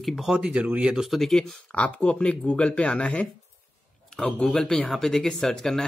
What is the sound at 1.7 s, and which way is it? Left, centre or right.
Speech, left.